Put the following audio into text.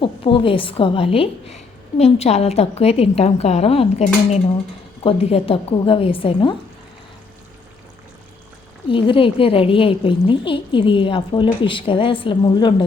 ఉప్పు వేసుకోవాలి. మేము చాలా తక్కువే తింటాం కారం, అందుకని నేను కొద్దిగా తక్కువగా వేసాను. ఇగురు అయితే రెడీ అయిపోయింది. ఇది అపోలో ఫిష్ కదా, అసలు ముళ్ళు ఉండదు.